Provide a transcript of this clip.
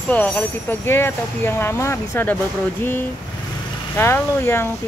Kalau tipe G atau V yang lama bisa double Proji. Kalau yang